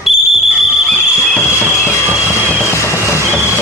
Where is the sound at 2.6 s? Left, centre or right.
Left.